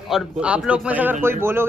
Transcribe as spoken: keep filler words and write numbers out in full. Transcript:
और आप लोग में से अगर कोई बोलोगे।